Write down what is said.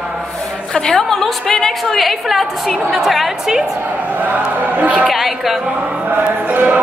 Het gaat helemaal los binnen. Ik zal je even laten zien hoe dat eruit ziet. Moet je kijken.